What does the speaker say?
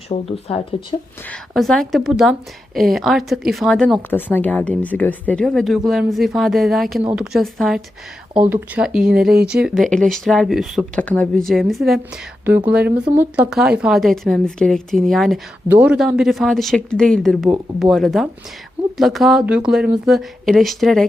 Olduğu sert açı. Özellikle bu da artık ifade noktasına geldiğimizi gösteriyor ve duygularımızı ifade ederken oldukça sert, oldukça iğneleyici ve eleştirel bir üslup takınabileceğimizi ve duygularımızı mutlaka ifade etmemiz gerektiğini, yani doğrudan bir ifade şekli değildir bu arada. Mutlaka duygularımızı eleştirerek.